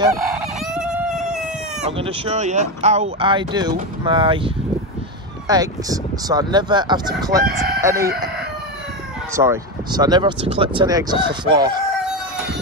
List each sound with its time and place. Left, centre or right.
0.2 s chicken: centre
1.9 s speech: right
5.5 s speech: centre
9.3 s speech: centre